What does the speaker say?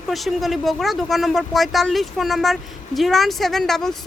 পশ্চিমগলি, বগুড়া, দোকান নম্বর 45, phone number 017।